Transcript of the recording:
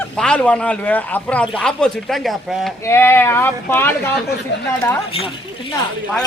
பால் வேணாலுவே, அப்புறம் அதுக்கு ஆப்போசிட் தான் கேட்பேன். ஏ, பாலுக்கு ஆப்போசிட்னாடா என்ன?